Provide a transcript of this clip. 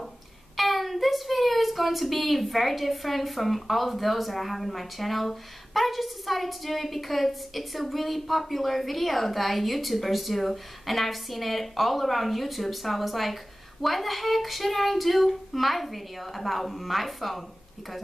And this video is going to be very different from all of those that I have in my channel, but I just decided to do it because it's a really popular video that YouTubers do, and I've seen it all around YouTube, so I was like, why the heck should I do my video about my phone? Because